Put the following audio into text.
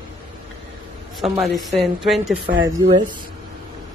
Somebody send 25 US.